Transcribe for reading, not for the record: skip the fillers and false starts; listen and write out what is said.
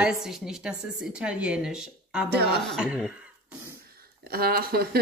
Weiß ich nicht, das ist italienisch. Aber So. Ah.